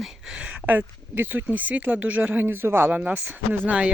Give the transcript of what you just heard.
Відсутність світла дуже організувала нас. Не знаю,